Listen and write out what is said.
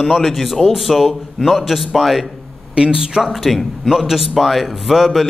Knowledge is also not just by instructing, not just by verbally.